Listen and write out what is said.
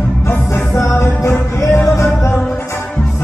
No se sabe por qué lo mataron.